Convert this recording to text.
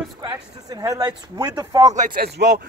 Scratch resistant headlights with the fog lights as well.